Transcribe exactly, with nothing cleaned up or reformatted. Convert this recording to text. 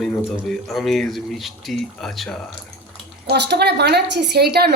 পরিণত হবে আমের মিষ্টি আচার। কষ্ট করে বানাচ্ছি সেইটা।